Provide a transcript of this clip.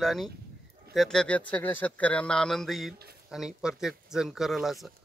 आणि त्यातल्या त्यात सगळ्या शेतकऱ्यांना आनंद येईल आणि प्रत्येक जण करल असं.